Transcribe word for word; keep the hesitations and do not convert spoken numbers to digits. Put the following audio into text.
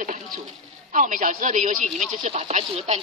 蟾蜍。那我们小时候的游戏里面，就是把蟾蜍的蛋。